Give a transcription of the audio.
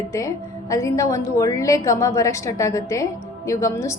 ಅದರಿಂದ ಒಂದು ಒಳ್ಳೆ ಘಮ ಬರೋಕ್ಕೆ ಸ್ಟಾರ್ಟ್ ಆಗುತ್ತೆ. ನೀವು ಗಮನಿಸ್.